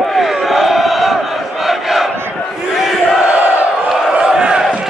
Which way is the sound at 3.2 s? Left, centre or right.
Right.